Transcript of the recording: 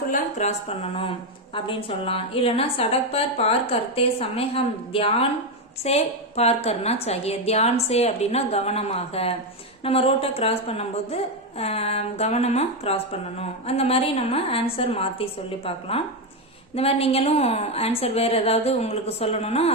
ஃபுல்லாக கிராஸ் பண்ணணும் அப்படின்னு சொல்லலாம். இல்லைன்னா சடக் பர் பார் கர்த்தே சமय ஹம் தியான் சே பார் கர்னா சாகியே. தியான் சே அப்படின்னா கவனமாக. நம்ம ரோட்டை கிராஸ் பண்ணும்போது கவனமாக கிராஸ் பண்ணணும். அந்த மாதிரி நம்ம ஆன்சர் மாற்றி சொல்லி பார்க்கலாம். இந்த மாதிரி நீங்களும் ஆன்சர் வேறு ஏதாவது உங்களுக்கு சொல்லணும்னா.